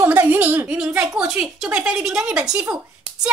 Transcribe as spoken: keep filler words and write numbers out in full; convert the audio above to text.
我们的渔民，渔民在过去就被菲律宾跟日本欺负。